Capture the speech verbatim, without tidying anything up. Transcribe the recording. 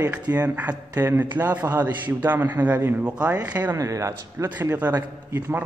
طريقتين حتى نتلافى هذا الشيء، ودائما إحنا قاعدين الوقاية خير من العلاج. لا تخلي طيرك يتمرض.